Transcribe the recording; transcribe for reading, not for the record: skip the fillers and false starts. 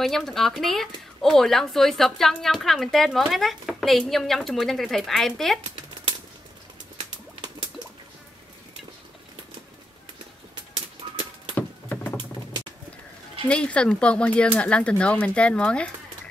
ខ្ញុំទាំងអស់គ្នាអូឡើងសួយស្របចង់ញ៉ាំខ្លាំងមែនតើហ្មងណានេះខ្ញុំញ៉ាំជាមួយនឹងទឹកត្រីផ្អែមទៀតនេះផ្សិតបំពងរបស់យើងឡើងទំនងមែនតើហ្មងណា។